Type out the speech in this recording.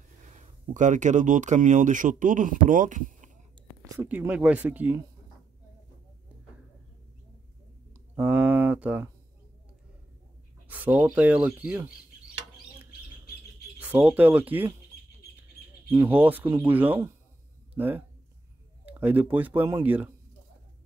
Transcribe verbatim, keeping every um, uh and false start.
O cara que era do outro caminhão deixou tudo pronto. Isso aqui, como é que vai isso aqui, hein? Ah, tá. Solta ela aqui, ó. Solta ela aqui. Enrosca no bujão, né? Aí depois põe a mangueira.